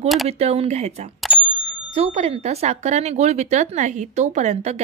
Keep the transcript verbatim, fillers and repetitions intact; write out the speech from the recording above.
गूळ वितळवून घ्यायचा. जोपर्यंत साखर आणि गूळ वितळत नाही तोपर्यंत.